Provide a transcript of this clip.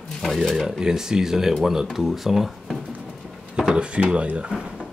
Yeah, you can see it's only have one or two. Some you got a few lah, yeah.